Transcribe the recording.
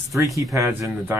Three keypads in the